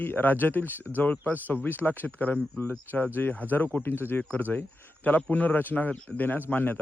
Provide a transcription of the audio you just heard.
राज्यातील जवळपास 26 लाख शेतकऱ्यांच्या जे हजारो कोटींचं जे कर्ज आहे त्याला पुनर्रचना देण्यास मान्यता.